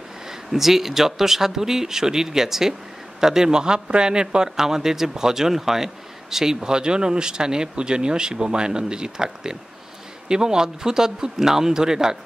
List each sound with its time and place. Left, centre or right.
0.5 s speech: centre